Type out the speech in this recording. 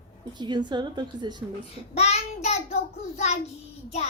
2 gün sonra 9 yaşındasın. Ben de 9'a giyeceğim.